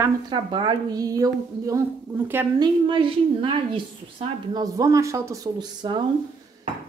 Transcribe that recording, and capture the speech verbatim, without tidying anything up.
No trabalho e eu, eu não quero nem imaginar isso, sabe? Nós vamos achar outra solução.